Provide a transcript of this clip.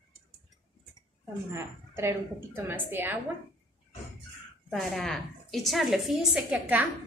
Vamos a traer un poquito más de agua para echarle. Fíjese que acá